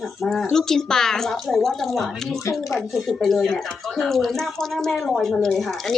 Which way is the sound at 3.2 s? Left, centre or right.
Centre.